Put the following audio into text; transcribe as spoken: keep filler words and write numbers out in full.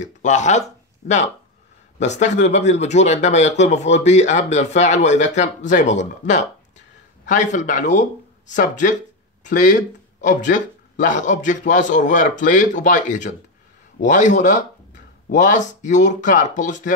لاحظ، now نستخدم المبني المجهول عندما يكون المفعول به أهم من الفاعل، وإذا كان زي ما قلنا. Now هاي في المعلوم subject، played، object. لاحظ object was or were played و by agent. وهي هنا was your car polished.